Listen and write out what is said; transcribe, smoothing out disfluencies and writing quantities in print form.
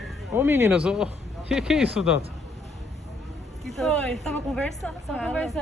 Ô meninas, ô, que é isso, Danta? Que foi? Tava conversando com ela.